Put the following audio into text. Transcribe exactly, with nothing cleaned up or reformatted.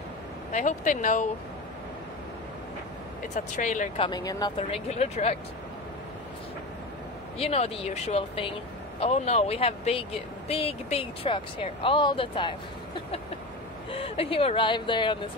I hope they know it's a trailer coming and not a regular truck. You know the usual thing. Oh no, we have big, big, big trucks here all the time. You arrive there on this.